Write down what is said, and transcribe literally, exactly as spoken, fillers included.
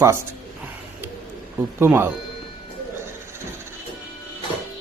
Fast ഉപ്പുമാവ്.